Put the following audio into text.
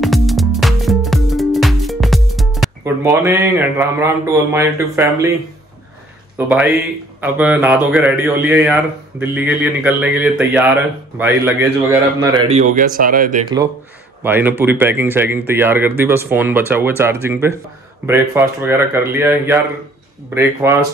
Good morning and Ram Ram to all my YouTube family. तो भाई अब नहा धो के रेडी हो लिए यार, दिल्ली के लिए निकलने के लिए तैयार है भाई। लगेज वगैरह अपना रेडी हो गया सारा, ये देख लो भाई ने पूरी पैकिंग शैकिंग तैयार कर दी, बस फोन बचा हुआ चार्जिंग पे। ब्रेकफास्ट वगैरह कर लिया है यार। ब्रेकफास्ट।